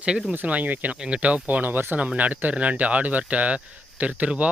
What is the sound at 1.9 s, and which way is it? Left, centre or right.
Speech, right.